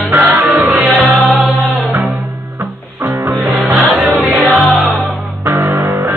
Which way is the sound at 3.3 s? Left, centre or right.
Centre.